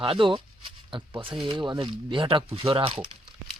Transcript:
હાદો અને પછી અને બે ટક પૂછ્યો રાખો.